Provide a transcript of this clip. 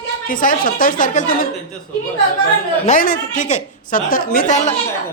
की साहेब, 27 तारखेला तुम्ही त्यांच्यासोबत. नाही नाही, ठीक आहे. मी त्यांना.